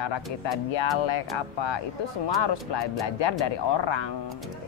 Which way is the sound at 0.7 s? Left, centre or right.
Left.